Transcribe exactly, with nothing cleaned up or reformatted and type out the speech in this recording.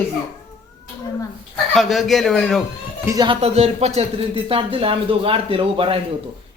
अगं गेले वेळी लोक हिच्या हातात जरी पच्यात्री ती ताट दिलं, आम्ही दोघं आरतीला उभा राहिलो होतो.